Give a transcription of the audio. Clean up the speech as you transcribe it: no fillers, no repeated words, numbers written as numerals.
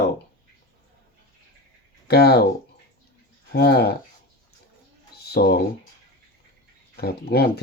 952 ครับ งาม